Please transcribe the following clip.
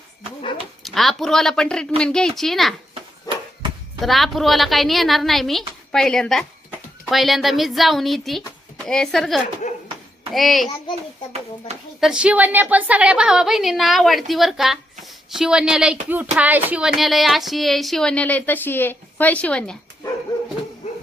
अपूर्वाला पण ट्रीटमेंट घ्यायची ना, तर अपूर्वाला काय नेणार नाही मी पहिल्यांदा. पहिल्यांदा मीच जाऊन येते. ए सर्ग ए. तर शिवन्या पण सगळ्या भावा बहिणींना आवडती बर का. शिवन्याला क्यूट हाय, शिवन्याला अशी आहे, शिवन्याला तशी आहे. होय शिवन्या?